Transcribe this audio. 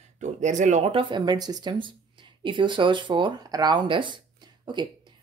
So there's a lot of embedded systems if you search for around us. Okay.